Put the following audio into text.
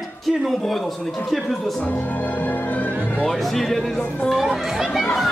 Qui est nombreux dans son équipe? Qui est plus de 5? Bon, ici, il y a des enfants.